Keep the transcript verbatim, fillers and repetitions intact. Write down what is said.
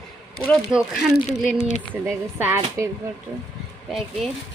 পুরো দোকান তুলে নিয়ে এসছে দেখো, সার্ফের কত প্যাকেট।